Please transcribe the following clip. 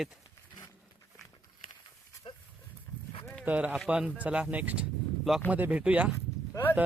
तर आपण चला नेक्स्ट ब्लॉगमध्ये भेटूया. तर.